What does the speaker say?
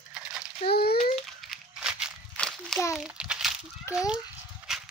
G. G.